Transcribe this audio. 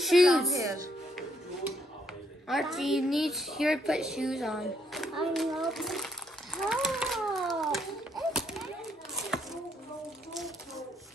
Shoes. Archie, you need here put shoes on. I know. Oh.